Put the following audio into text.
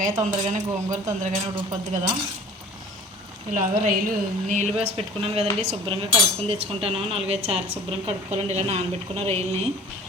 తొందరగానే గోంగూర తొందరగానే ఉడికిపోద్ది కదా. ఇలాగ రైలు నీళ్ళు వేసి పెట్టుకున్నాను కదండి, శుభ్రంగా కడుక్కొని తెచ్చుకుంటాను. 4-5 సార్లు శుభ్రంగా కడుక్కోవాలండి ఇలా నానబెట్టుకున్న రైలుని.